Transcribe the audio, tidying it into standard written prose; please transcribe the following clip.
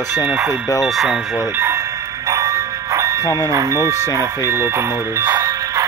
Santa Fe bell sounds like. Common on most Santa Fe locomotives.